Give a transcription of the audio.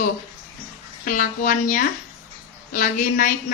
Tuh, kelakuannya lagi naik.